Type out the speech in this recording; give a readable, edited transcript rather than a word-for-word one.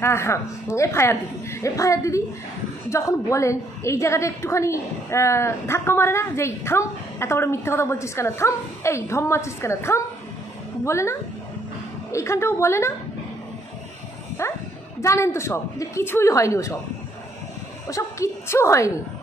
হ্যাঁ হ্যাঁ, এফআইআর দিদি, এফআইআর দিদি যখন বলেন, এই জায়গাটা একটুখানি ধাক্কা মারে না যে এই থাম, এত বড় মিথ্যা কথা বলছিস কেন, থাম, এই ঢম মারছিস কেন, থাম, বলে না? এইখানটাও বলে না? হ্যাঁ, জানেন তো সব যে কিছুই হয়নি, ওসব কিচ্ছু হয়নি।